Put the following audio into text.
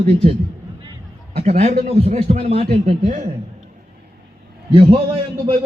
బోధించేది. అక్కడ రాయబడిన ఒక శ్రేష్టమైన మాట ఏంటంటే, యెహోవా యందు.